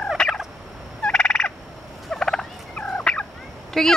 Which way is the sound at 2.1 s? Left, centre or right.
Centre.